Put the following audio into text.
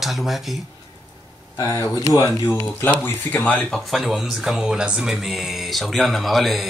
Taaluma yake hii? Wajua ndio klabu ifike mahali pa kufanya uamuzi kama huo, lazima imeshauriana na wale.